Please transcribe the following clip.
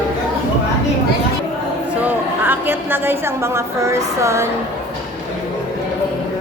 So, aakyat na guys ang mga person.